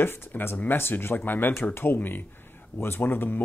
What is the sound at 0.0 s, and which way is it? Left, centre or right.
Speech, left.